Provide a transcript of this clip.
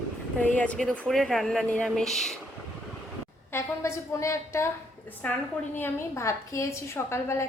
তো এই আজকে দুপুরের রান্না নিরামিষ। এখন বাজে 12:45। স্নান করিনি আমি, ভাত খেয়েছি সকালবেলা।